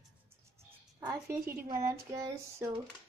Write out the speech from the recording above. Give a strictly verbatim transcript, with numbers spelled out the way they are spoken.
I finished eating my lunch, guys, so.